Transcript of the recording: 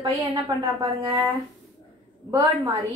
பையன் என்ன பண்றான் பாருங்க, பேர்ட் மாதிரி.